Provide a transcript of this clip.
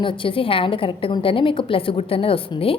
వచ్చేసి హ్యాండ్ కరెక్ట్గా ఉంటేనే మీకు ప్లస్ గుర్తు అనేది వస్తుంది.